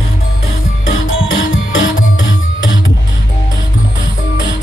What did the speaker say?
(no speech)